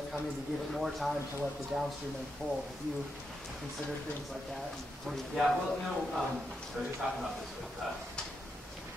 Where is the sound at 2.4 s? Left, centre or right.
Centre.